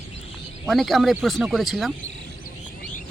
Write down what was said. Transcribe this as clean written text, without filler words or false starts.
অনেকে আমরা এই প্রশ্ন করেছিলাম।